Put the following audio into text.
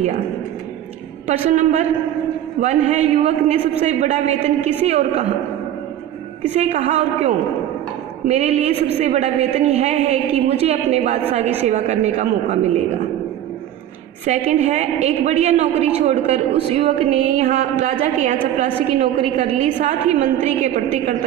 दिया। प्रश्न नंबर 1 है, युवक ने सबसे बड़ा वेतन किसे कहा और क्यों? मेरे लिए सबसे बड़ा वेतन यह है कि मुझे अपने बादशाह की सेवा करने का मौका मिलेगा। सेकंड है, एक बढ़िया नौकरी छोड़कर उस युवक ने यहाँ राजा के यहाँ चपरासी की नौकरी कर ली, साथ ही मंत्री के प्रति।